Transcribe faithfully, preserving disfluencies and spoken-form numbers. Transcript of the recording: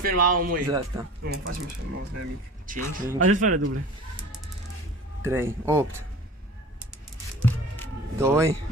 Firma omului. Zi asta. Nu, facem așa, nu de mic. cinci. Haideți fără duble. trei, opt. doi.